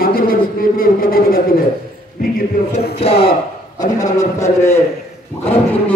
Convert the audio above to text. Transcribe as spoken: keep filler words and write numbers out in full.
ಮಾಧ್ಯಮದ ಸ್ನೇಹಿತರು ಉತ್ತರ ಕೊಡಬೇಕಾಗ್ತದೆ. ಬಿಜೆಪಿ ಸ್ವಚ್ಛ ಅಧಿಕಾರ ನಡೆಸ್ತಾ ಇದ್ದಾರೆ, ಕರಪ್ಷನ್.